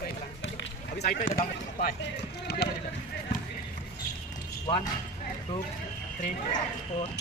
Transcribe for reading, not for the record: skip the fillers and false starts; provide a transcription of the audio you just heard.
अभी साइड पे 5 1 2 3 4।